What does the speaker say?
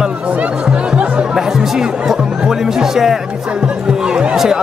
ال volley، ما حيت ماشي volley ماشي شعبي. باش.